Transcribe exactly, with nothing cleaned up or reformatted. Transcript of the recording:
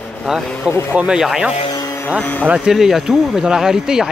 Hein, quand on vous promet, il n'y a rien. Hein. À la télé, il y a tout, mais dans la réalité, il n'y a rien.